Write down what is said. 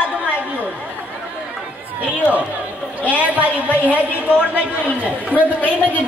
तुम आई हो। यो ए भाई भाई है जी तोड़ नहीं इने। मैं तो कहीं ना।